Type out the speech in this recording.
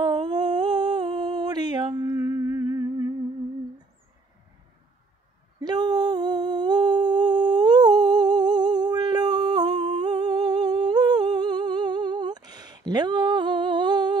Lodium. Lo, lo, lo.